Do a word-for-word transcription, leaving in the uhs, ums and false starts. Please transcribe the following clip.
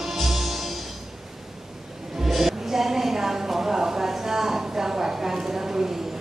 ดิฉันในนามของเหล่ากาชาดจังหวัดกาญจนบุรี